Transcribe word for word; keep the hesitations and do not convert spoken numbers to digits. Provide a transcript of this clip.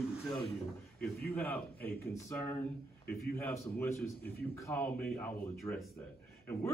To tell you, if you have a concern, if you have some wishes, if you call me, I will address that. And we're